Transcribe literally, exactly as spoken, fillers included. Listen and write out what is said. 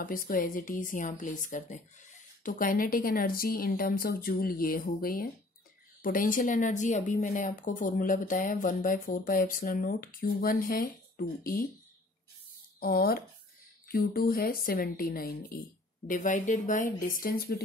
आप इसको as it is यहाँ प्लेस करते हैं तो kinetic energy in terms of joule ये हो गई है। पोटेंशियल एनर्जी अभी मैंने आपको फॉर्मूला बताया one by four pi epsilon naught, Q one है टू ई और क्यू टू है seventy nine E, divided by distance between.